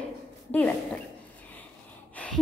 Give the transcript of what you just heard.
D vector.